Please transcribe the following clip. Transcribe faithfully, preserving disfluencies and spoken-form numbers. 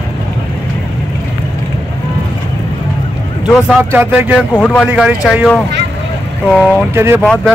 जो साहब चाहते हैं कि उनको हुड वाली गाड़ी चाहिए हो तो उनके लिए बहुत बेस्ट।